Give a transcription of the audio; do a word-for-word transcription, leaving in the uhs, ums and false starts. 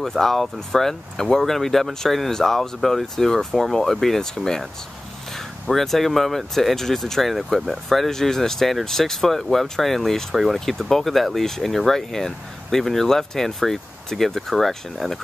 With Olive and Fred, and what we're going to be demonstrating is Olive's ability to do her formal obedience commands. We're going to take a moment to introduce the training equipment. Fred is using a standard six foot web training leash where you want to keep the bulk of that leash in your right hand, leaving your left hand free to give the correction. And the